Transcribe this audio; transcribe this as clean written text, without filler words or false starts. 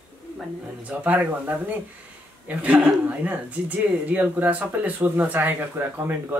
भन्नु। झपारेको भन्दा पनि एउटा होइन, जे जे रियल कुरा सबैले सोध्न चाहेका कुरा कमेन्ट।